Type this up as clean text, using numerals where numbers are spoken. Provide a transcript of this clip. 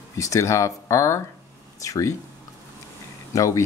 We still have R3. Now we